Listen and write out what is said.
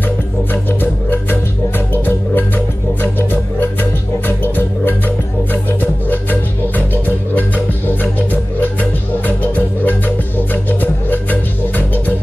(no speech)